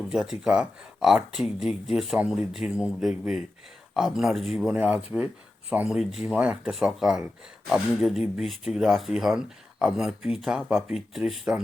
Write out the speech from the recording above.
জাতিকা আর্থিক দিক দিয়ে সমৃদ্ধির মুখ দেখবে। আপনার জীবনে আসবে সমৃদ্ধিময় একটা সকাল। আপনি যদি বৃশ্চিক রাশি হন, আপনার পিতা বা পিতৃস্থান।